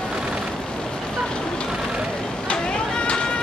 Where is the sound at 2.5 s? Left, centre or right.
Left.